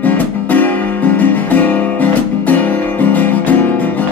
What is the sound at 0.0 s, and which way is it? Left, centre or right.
Music, left.